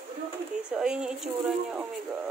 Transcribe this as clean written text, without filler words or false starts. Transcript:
Okay, so ayun yung itsura niya. Oh my God.